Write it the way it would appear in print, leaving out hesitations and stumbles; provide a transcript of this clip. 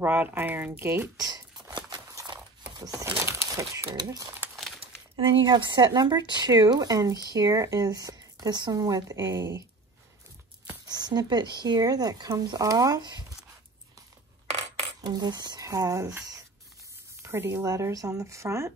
Wrought iron gate. We'll see the pictures. And then you have set number 2, and here is this one with a snippet here that comes off. And this has pretty letters on the front.